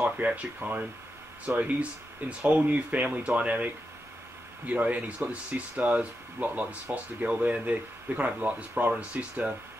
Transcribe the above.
Psychiatric home. So he's in this whole new family dynamic, you know, and he's got this sister, like this foster girl there, and they kind of have like this brother and sister.